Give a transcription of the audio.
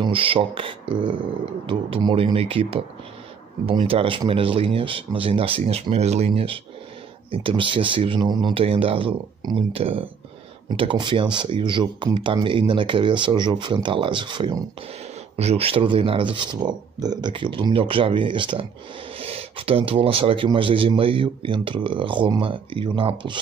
Um choque do Mourinho na equipa. Vão entrar as primeiras linhas, mas ainda assim as primeiras linhas, em termos defensivos, não têm dado muita, muita confiança. E o jogo que me está ainda na cabeça é o jogo frente à Lazio, que foi um jogo extraordinário de futebol, daquilo, do melhor que já vi este ano. Portanto, vou lançar aqui o mais 2,5 entre a Roma e o Nápoles.